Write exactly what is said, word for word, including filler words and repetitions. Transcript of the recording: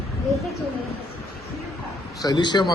রেখে চলে গেছে। Silicea.